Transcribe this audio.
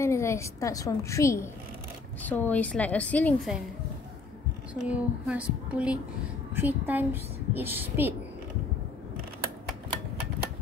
Is it starts from 3, so it's like a ceiling fan. So you must pull it 3 times each speed.